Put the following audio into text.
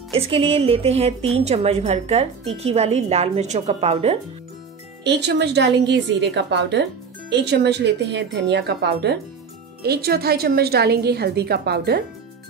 इसके लिए लेते हैं 3 चम्मच भरकर तीखी वाली लाल मिर्चों का पाउडर, 1 चम्मच डालेंगे जीरे का पाउडर, 1 चम्मच लेते हैं धनिया का पाउडर, 1/4 चम्मच डालेंगे हल्दी का पाउडर।